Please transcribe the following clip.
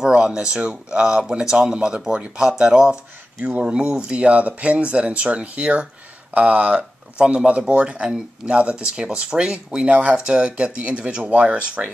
On this, so when it's on the motherboard, you pop that off. You will remove the pins that insert in here from the motherboard, and now that this cable's free, we now have to get the individual wires free.